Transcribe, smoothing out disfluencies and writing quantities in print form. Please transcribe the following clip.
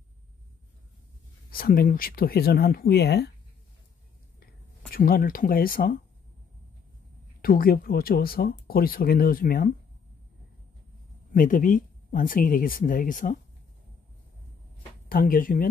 360도 회전한 후에 중간을 통과해서 두 겹으로 접어서 고리 속에 넣어주면 매듭이 완성이 되겠습니다. 여기서 당겨주면.